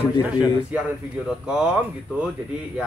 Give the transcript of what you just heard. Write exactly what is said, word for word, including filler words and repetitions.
Indosiar dan video titik com gitu. Jadi ya.